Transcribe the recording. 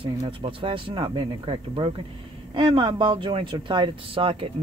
Nuts, bolts fastened, not bent and cracked or broken. And my ball joints are tight at the socket.